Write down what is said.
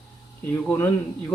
이거는.